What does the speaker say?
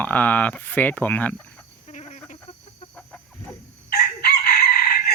เฟซผมครับ